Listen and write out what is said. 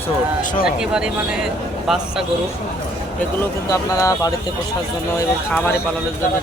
একেবারে মানে বাচ্চা গরু, এগুলো কিন্তু আপনারা বাড়িতে পোষার জন্য এবং খামারে পালনের জন্য।